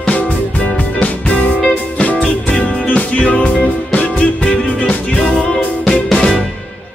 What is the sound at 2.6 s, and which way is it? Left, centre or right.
Music, left.